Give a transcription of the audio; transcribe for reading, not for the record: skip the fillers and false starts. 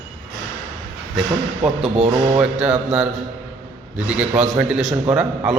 দেখুন কত বড় একটা আপনার দুদিকে ক্রস ভেন্টিলেশন করা, আলো।